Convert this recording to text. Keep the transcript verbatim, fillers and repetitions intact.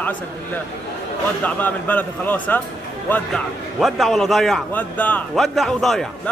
عسل بالله. ودع بقى من البلد خلاص، ها ودع. ودع ولا ضيع؟ ودع. ودع وضيع.